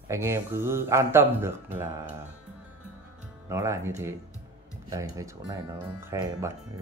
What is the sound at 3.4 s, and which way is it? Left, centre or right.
Speech, centre.